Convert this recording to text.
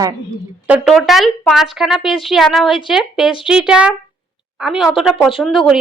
তো total 5খানা pastry আনা হয়েছে। পেস্ট্রিটা আমি অতটা পছন্দ করি।